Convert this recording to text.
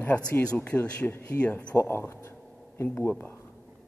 Herz-Jesu-Kirche hier vor Ort in Burbach.